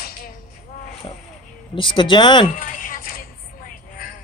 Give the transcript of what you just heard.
Alis ka dyan.